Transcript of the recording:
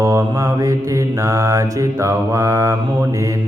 somavidhinā jitavā munindo,